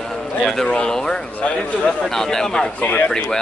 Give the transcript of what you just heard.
with the rollover, but now then we recovered pretty well.